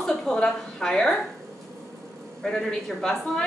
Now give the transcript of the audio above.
Also pull it up higher, right underneath your bust line.